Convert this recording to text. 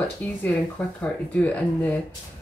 Much easier and quicker to do it in the